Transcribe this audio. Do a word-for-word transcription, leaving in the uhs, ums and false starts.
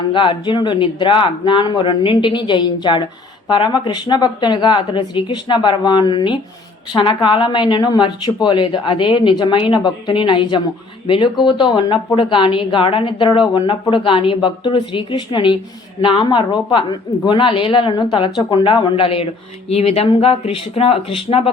అర్జునుడు నిద్ర, అజ్ఞానము రెండింటినీ జయించాడు. పరమ కృష్ణ భక్తునిగా అతడు శ్రీకృష్ణ భగవానుని క్షణకాలమైనను మర్చిపోలేదు. అదే నిజమైన భక్తుని నైజము. మెలకువతో ఉన్నప్పుడు కానీ, గాఢనిద్రలో ఉన్నప్పుడు కానీ భక్తుడు శ్రీకృష్ణుని నామ రూప గుణ లీలలను తలచకుండా ఉండలేడు. ఈ విధంగా కృష్ణ కృష్ణ.